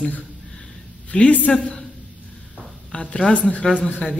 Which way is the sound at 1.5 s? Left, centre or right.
Centre.